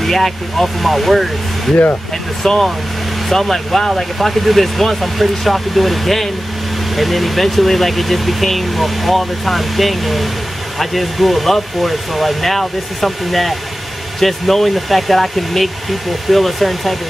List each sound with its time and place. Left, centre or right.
0.0 s speech: centre
2.4 s speech: centre